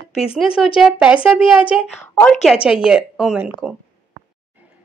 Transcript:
Business हो जाए, पैसा भी आ जाए, और क्या चाहिए वुमेन को।